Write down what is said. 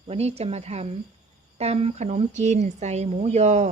วันนี้จะมาทำตำขนมจีนใส่หมูยอ